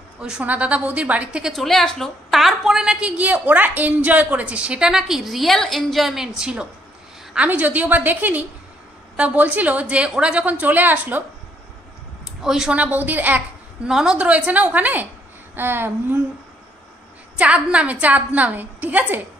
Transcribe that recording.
ওই সোনা দাদা বৌদির বাড়ির থেকে চলে আসলো, তারপরে নাকি গিয়ে ওরা এনজয় করেছে, সেটা নাকি রিয়েল এনজয়মেন্ট ছিল। আমি যদিও বা দেখিনি, তা বলছিল যে ওরা যখন চলে আসলো, ওই সোনা বৌদির এক ননদ রয়েছে না ওখানে, চাঁদ নামে, ঠিক আছে?